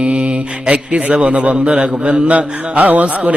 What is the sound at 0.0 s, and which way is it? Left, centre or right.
Speech, right.